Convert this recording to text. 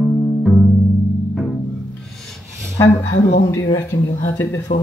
How long do you reckon you'll have it before